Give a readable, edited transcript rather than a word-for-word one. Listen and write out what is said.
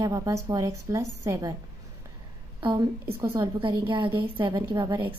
हमारे पास 4x + 7। हम इसको सॉल्व करेंगे आगे, 7 के बराबर x।